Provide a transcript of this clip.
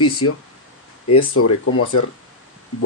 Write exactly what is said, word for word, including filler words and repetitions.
Oficio es sobre cómo hacer.